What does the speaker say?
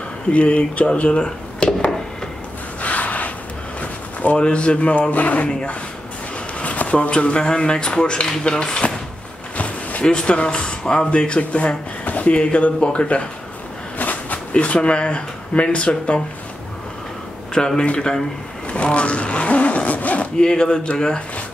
ये एक चार्जर है और इस ज़िप में और कुछ भी नहीं है। तो अब चलते हैं नेक्स्ट पोर्शन की तरफ। इस तरफ आप देख सकते हैं ये एक अदद पॉकेट है, इसमें मैं मिंट्स रखता हूँ ट्रैवलिंग के टाइम। और ये एक अदद जगह है।